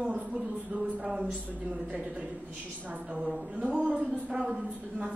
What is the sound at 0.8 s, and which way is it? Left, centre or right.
Speech, centre.